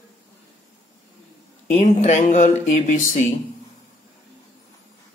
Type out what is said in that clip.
In triangle ABC.